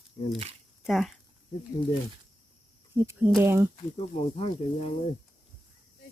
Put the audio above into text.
นี่นะ จ้ะ เห็ดผึ้งแดง เห็ดผึ้งแดง อยู่กับหม่องทางจะย่างเลย